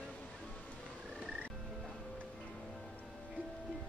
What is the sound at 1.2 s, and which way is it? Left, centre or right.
Frog, right.